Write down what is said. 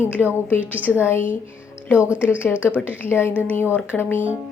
എങ്കിലും അങ്ങ് ഉപേക്ഷിച്ചതായി ലോകത്തിൽ കേൾക്കപ്പെട്ടിട്ടില്ല എന്ന് നീ ഓർക്കണമേ.